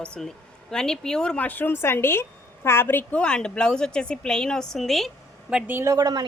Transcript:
వస్తుంది. ఇవన్నీ pure mushrooms అండి fabric. And blouse వచ్చేసి ప్లెయిన్ వస్తుంది. బట్ దీనిలో కూడా మనకి.